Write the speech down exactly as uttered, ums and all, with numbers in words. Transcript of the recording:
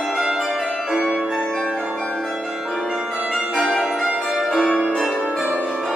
(no speech)